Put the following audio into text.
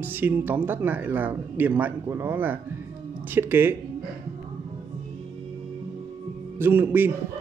Xin tóm tắt lại là điểm mạnh của nó là thiết kế, dung lượng pin.